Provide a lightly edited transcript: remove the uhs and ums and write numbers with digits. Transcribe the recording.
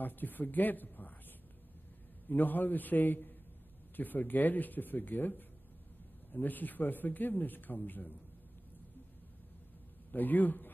Have to forget the past. You know how they say to forget is to forgive? And this is where forgiveness comes in. Now you